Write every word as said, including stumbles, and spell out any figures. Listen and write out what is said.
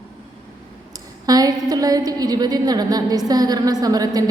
ആയിരത്തി തൊള്ളായിരത്തി ഇരുപതിൽ നടന്ന നിസ്സഹകരണ സമരത്തിന്റെ.